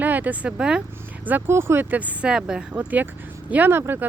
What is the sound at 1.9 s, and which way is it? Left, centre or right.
Speech, right.